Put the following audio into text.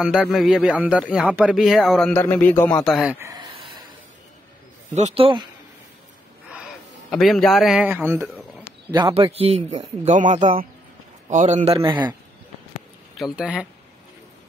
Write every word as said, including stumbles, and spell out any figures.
अंदर में भी अभी अंदर यहाँ पर भी है और अंदर में भी गौ माता है। दोस्तों अभी हम जा रहे हैं जहाँ पर कि गौ माता और अंदर में है, चलते हैं।